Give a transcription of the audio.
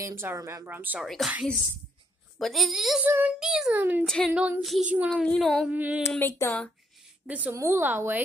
Games I remember. I'm sorry, guys. But it is these are Nintendo in case you want to, you know, get some moolah away.